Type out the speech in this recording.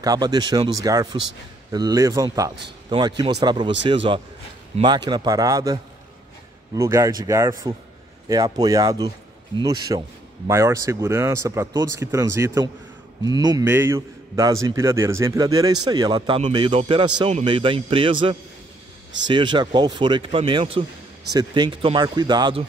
Acaba deixando os garfos levantados. Então aqui mostrar para vocês, ó, máquina parada, lugar de garfo é apoiado no chão. Maior segurança para todos que transitam no meio das empilhadeiras. E a empilhadeira é isso aí, ela está no meio da operação, no meio da empresa, seja qual for o equipamento, você tem que tomar cuidado.